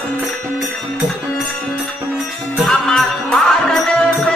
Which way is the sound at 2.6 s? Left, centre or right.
Centre.